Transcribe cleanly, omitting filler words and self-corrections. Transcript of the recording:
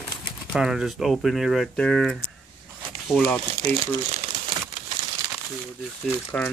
Kind of just open it right there, pull out the paper, see what this is. Kind of.